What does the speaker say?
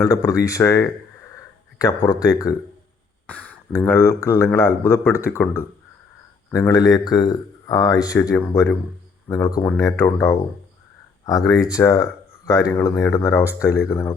നിങ്ങളുടെ പ്രതീക്ഷയ്ക്കപ്പുറത്തേക്ക് നിങ്ങളെ അത്ഭുതപ്പെടുത്തിക്കൊണ്ട് നിങ്ങളിലേക്ക് ആ ഐശ്വര്യം വരും. നിങ്ങൾക്ക് മുന്നേറ്റം ഉണ്ടാവും. ആഗ്രഹിച്ച കാര്യങ്ങൾ നേടുന്നൊരവസ്ഥയിലേക്ക് നിങ്ങൾ.